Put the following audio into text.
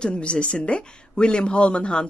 Müzesi'nde William Holman Hunt.